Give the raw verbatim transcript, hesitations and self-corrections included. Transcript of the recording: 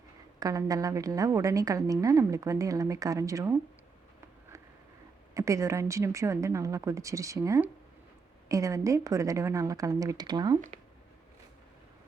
கலந்தெல்லாம் விடலை. உடனே கலந்திங்கன்னா நம்மளுக்கு வந்து எல்லாமே கரைஞ்சிரும். இப்போ இது ஒரு அஞ்சு நிமிஷம் வந்து நல்லா கொதிச்சிருச்சுங்க. இதை வந்து இப்போ ஒரு தடவை நல்லா கலந்து விட்டுக்கலாம்.